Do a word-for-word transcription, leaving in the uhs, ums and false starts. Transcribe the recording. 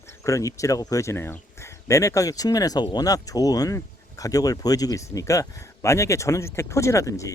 그런 입지라고 보여지네요. 매매 가격 측면에서 워낙 좋은 가격을 보여지고 있으니까 만약에 전원주택 토지라든지